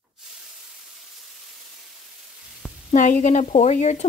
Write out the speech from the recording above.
Now you're going to pour your